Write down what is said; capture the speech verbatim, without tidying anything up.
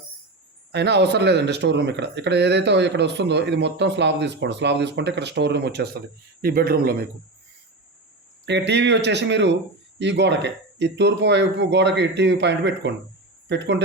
అయినా అవసరం లేదండి స్టోర్ రూమ్ ఇక్కడ. ఇక్కడ ఏదైతే ఇక్కడ వస్తుందో ఇది మొత్తం స్లాబ్ తీసుకోండి. స్లాబ్ తీసుకుంటే ఇక్కడ స్టోర్ రూమ్ వచ్చేస్తుంది ఈ బెడ్రూమ్లో మీకు. ఇక టీవీ వచ్చేసి మీరు ఈ గోడకే, ఈ తూర్పు వైపు గోడకి టీవీ పాయింట్ పెట్టుకోండి. పెట్టుకుంటే.